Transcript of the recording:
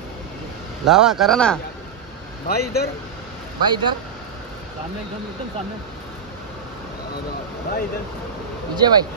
लावा, करा ना. भाई इधर. भाई इधर. सामने, एकदम एकदम सामने. भाई इधर. विजय भाई.